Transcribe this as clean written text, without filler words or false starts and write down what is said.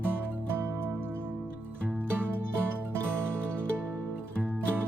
(no speech)